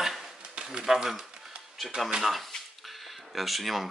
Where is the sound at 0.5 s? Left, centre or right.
Right.